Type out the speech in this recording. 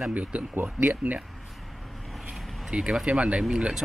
Là biểu tượng của điện đấy. Thì cái phiên bản đấy mình lựa chọn.